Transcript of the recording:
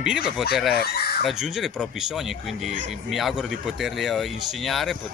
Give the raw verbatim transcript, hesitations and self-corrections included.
Bambini per poter raggiungere i propri sogni, quindi mi auguro di poterli insegnare.